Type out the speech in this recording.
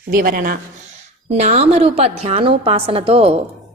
వివరణ: నామరూప ధ్యానోపాసనతో.